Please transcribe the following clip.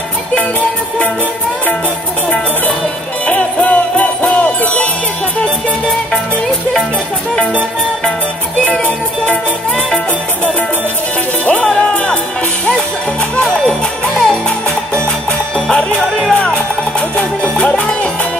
Mentira, no sabe nada, solo sabe engañar. Eso, eso. Dices que sabes querer, dices que sabes amar. Mentira, no sabe nada, solo sabe traicionar. ¡Ahora! Eso, vamos, dale. ¡Arriba, arriba! Muchas felicidades.